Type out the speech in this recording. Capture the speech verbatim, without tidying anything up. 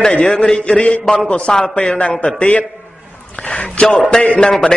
ដែលយើងរីករាយបុណ្យកុសលពេលហ្នឹងទៅទៀត ចុតិនិងបដិ។